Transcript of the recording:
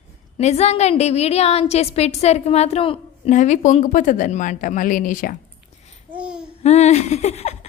నిజంగా అండి, video on చేసి పెట్టేసరికి మాత్రం నవ్వి పొంగిపోతుంది అనమాట మళ్ళీ నిషా.